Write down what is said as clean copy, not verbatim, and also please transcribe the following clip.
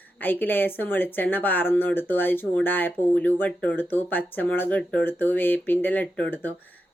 അതിക്ക് ലേശം വെളിച്ചെണ്ണ പാർന്നു കൊടുത്തു. അത് ചൂടായപ്പോൾ ഉലുവ ഇട്ട് കൊടുത്തു, പച്ചമുളക് ഇട്ട് കൊടുത്തു, വേപ്പിന്റെ ഇല ഇട്ട് കൊടുത്തു.